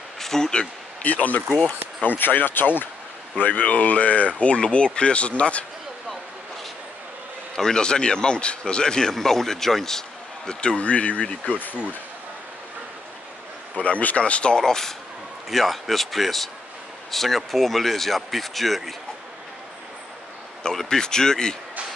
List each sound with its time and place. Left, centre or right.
0.2 s a sound: centre
1.0 s speech: left
3.3 s speech: left
7.5 s a man's voice: centre
10.8 s speech: left
11.5 s speech: left
13.7 s speech: left
14.6 s speech: centre
20.7 s speech: centre